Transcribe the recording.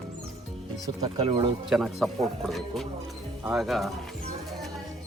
ಸುತ್ತ ಕಲ್ಲುಗಳು ಚೆನ್ನಾಗಿ ಸಪೋರ್ಟ್ ಕೊಡಬೇಕು. ಆಗ.